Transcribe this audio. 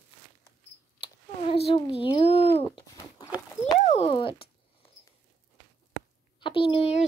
Oh, so cute. So cute. Happy New Year's.